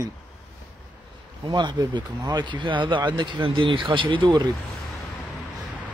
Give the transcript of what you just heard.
ومرحبا بكم. هاي كيف هذا عندنا كيف ندير ال cache-rideau وال rideau.